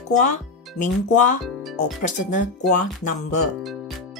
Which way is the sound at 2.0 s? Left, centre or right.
Left.